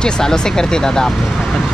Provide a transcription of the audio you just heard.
सालों से करते दादा आप लोग?